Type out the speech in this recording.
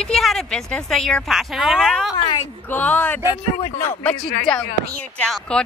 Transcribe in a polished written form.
If you had a business that you were passionate about, Oh my god, then you would know, but you don't. You don't.